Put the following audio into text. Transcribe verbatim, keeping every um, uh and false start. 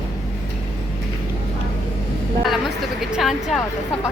मला मस्तपैकी छान चहा होता सपा.